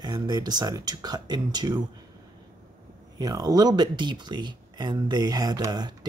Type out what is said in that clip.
And they decided to cut into, a little bit deeply, and they had